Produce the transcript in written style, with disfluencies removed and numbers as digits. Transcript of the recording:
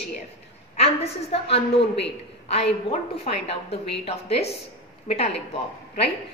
And this is the unknown weight. I want to find out the weight of this metallic bob, right?